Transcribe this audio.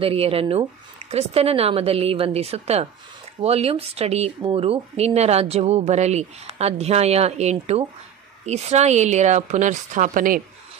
ಸಹೋದರಿಯರನ್ನು ಕ್ರಿಸ್ತನ ನಾಮದಲ್ಲಿ ವಂದಿಸುತ್ತಾ, volume study 3, ನಿನ್ನ ರಾಜ್ಯವು ಬರಲಿ, ಅಧ್ಯಾಯ 8, ಇಸ್ರಾಯೇಲ್ಯರ ಪುನರ್ಸ್ಥಾಪನೆ.